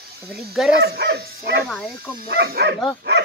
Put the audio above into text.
وتفعيل الجرس. السلام عليكم ورحمة الله.